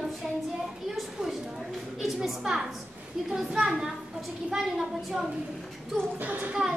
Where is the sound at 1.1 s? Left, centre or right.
Centre.